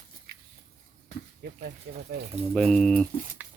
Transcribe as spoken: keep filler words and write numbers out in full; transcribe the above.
เก็บไปเก็บไปไป มาเบิ่ง